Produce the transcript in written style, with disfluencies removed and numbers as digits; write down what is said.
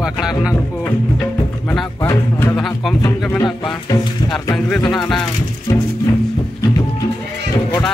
ᱟᱠᱷᱲᱟ ᱨᱮ ᱱᱟᱦᱟᱜ ᱱᱩᱠᱩ ᱢᱮᱱᱟᱜ ᱠᱚᱣᱟ᱾ ᱱᱚᱰᱮ ᱫᱚ ᱱᱟᱦᱟᱜ ᱠᱚᱢ ᱥᱚᱢ ᱜᱮ ᱢᱮᱱᱟᱜ ᱠᱚᱣᱟ᱾ ᱟᱨ ᱰᱟᱹᱝᱨᱤ ᱫᱚ ᱱᱟᱦᱟᱜ ᱚᱱᱟ ᱜᱚᱰᱟ।